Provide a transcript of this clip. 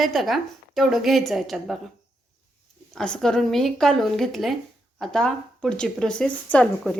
येतं का तेवढं घ्यायचं याच्यात बघा. असं करून मी कालवून घेतले. आता पुढची प्रोसेस चालू करूया.